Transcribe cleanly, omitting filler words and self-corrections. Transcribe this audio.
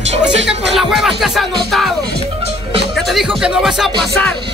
O sea que por las huevas te has anotado. Ya te dijo que no vas a pasar.